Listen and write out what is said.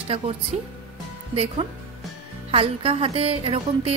চেষ্টা করছি। দেখুন, হালকা হাতে এরকম তেল।